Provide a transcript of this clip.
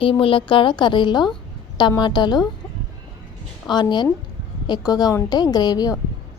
ఈ ములక్కాడ కర్రీలో టమాటాలు, ఆనియన్ ఎక్కువగా ఉంటే గ్రేవీ.